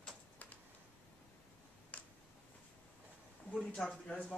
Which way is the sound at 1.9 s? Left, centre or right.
Left.